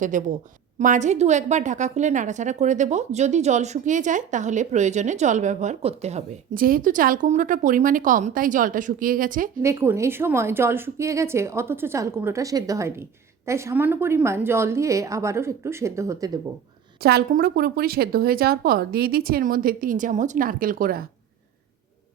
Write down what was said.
দেব। মাঝে দু একবার ঢাকা খুলে নাড়াচাড়া করে দেব। যদি জল শুকিয়ে যায় তাহলে প্রয়োজনে জল ব্যবহার করতে হবে। যেহেতু চাল কুমড়োটা পরিমাণে কম তাই জলটা শুকিয়ে গেছে। দেখুন এই সময় জল শুকিয়ে গেছে অথচ চাল কুমড়োটা সেদ্ধ হয়নি, তাই সামান্য পরিমাণ জল দিয়ে আবারও একটু সেদ্ধ হতে দেব। চাল কুমড়ো পুরোপুরি সেদ্ধ হয়ে যাওয়ার পর দিয়ে দিচ্ছি এর মধ্যে 3 চামচ নারকেল কোড়া।